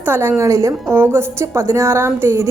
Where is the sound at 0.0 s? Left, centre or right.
Right.